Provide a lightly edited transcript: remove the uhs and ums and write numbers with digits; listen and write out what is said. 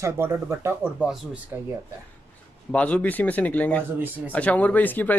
Border दुपट्टा और बाजू इसका ये होता है। बाजू भी इसी में से निकलेंगे। बाजू भी इसी में से। अच्छा उमर भाई, इसकी प्राइस?